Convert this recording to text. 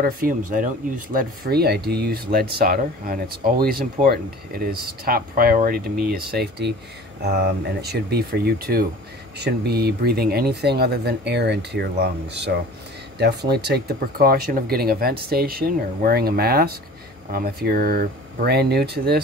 Fumes. I don't use lead-free. I do use lead solder, and it's always important. It is top priority to me is safety, and it should be for you too. You shouldn't be breathing anything other than air into your lungs. So definitely take the precaution of getting a Ventstation or wearing a mask. If you're brand new to this,